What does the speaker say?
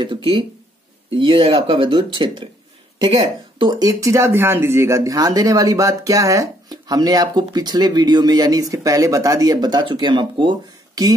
क्षेत्र की ये हो जाएगा आपका विद्युत क्षेत्र। ठीक है, तो एक चीज आप ध्यान दीजिएगा, ध्यान देने वाली बात क्या है, हमने आपको पिछले वीडियो में यानी इसके पहले बता चुके हैं हम आपको कि।